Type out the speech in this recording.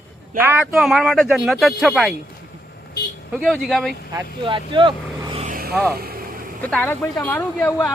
આ તો અમારા માટે જન્નત જ છે ભાઈ. શું કેવું જીગાભાઈ? સાચું સાચું. હા, તો તારકભાઈ, તમારું કેવું?